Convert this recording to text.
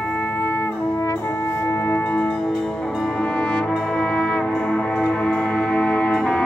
(no speech)